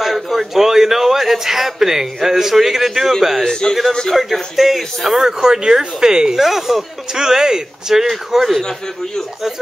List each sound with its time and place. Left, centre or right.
0.0 s a man's voice: centre
5.2 s speech: right
6.3 s speech: centre
7.2 s speech: right